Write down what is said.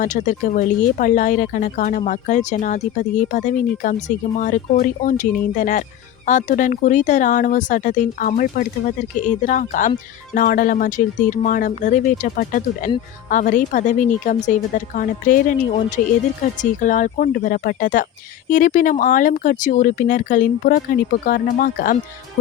மன்றத்திற்கு வெளியே பல்லாயிரக்கணக்கான மக்கள் ஜனாதிபதியை பதவி நீக்கம் செய்யுமாறு கோரி ஒன்றிணைந்தனர். அத்துடன் குறித்த இராணுவ சட்டத்தின் அமல்படுத்துவதற்கு எதிராக நாடாளுமன்றில் தீர்மானம் நிறைவேற்றப்பட்டதுடன் அவரை பதவி நீக்கம் செய்வதற்கான பிரேரணை ஒன்றை எதிர்க்கட்சிகளால் கொண்டுவரப்பட்டது. இருப்பினும் ஆளும் கட்சி உறுப்பினர்களின் புறக்கணிப்பு காரணமாக.